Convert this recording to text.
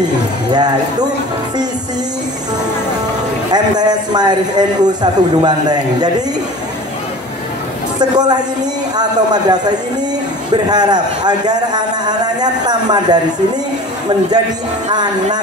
Ya, itu visi MTS Ma'arif NU 1 Kedungbanteng. Jadi sekolah ini atau madrasah ini berharap agar anak-anaknya tamat dari sini menjadi anak